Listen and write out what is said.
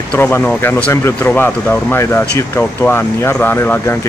Trovano, che hanno sempre trovato da ormai da circa 8 anni a Ranelagh anche